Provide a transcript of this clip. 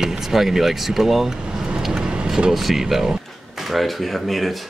It's probably gonna be like super long. So we'll see though. Right, we have made it.